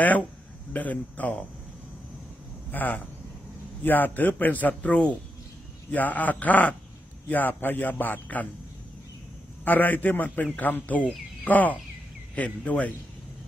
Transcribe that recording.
แล้วเดินต่อ อย่าถือเป็นศัตรู อย่าอาฆาตอย่าพยาบาทกัน อะไรที่มันเป็นคำถูกก็เห็นด้วย